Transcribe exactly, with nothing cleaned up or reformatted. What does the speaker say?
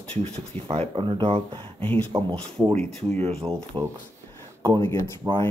two sixty-five underdog, and he's almost forty-two years old, folks. Going against Ryan.